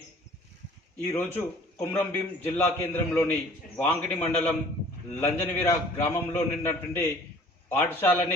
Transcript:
ఈరోజు కుమ్రంభీం జిల్లా కేంద్రంలోని వాంకిడి మండలం లంజనవీర గ్రామంలో ఉన్నటువంటి పాఠశాలని.